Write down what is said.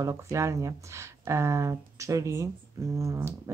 Kolokwialnie, czyli